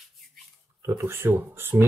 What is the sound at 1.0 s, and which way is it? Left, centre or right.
Speech, right.